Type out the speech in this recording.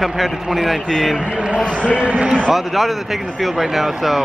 Compared to 2019. The Dodgers are taking the field right now, so.